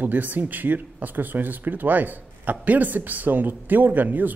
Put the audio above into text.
Poder sentir as questões espirituais. A percepção do teu organismo.